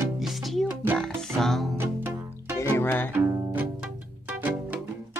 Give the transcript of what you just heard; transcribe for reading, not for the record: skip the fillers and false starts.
You steal my song. It ain't right.